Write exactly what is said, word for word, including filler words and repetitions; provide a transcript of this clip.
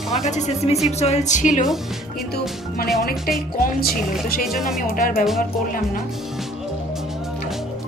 আমার কাছে sesame seeds oil ছিল, কিন্তু মানে অনেকটাই কম ছিল, তো সেই জন্য আমি ওটা আর ব্যবহার করলাম না।